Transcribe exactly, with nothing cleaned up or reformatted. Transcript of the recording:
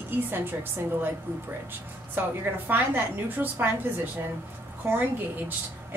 Eccentric single leg glute bridge. So you're gonna find that neutral spine position, core engaged.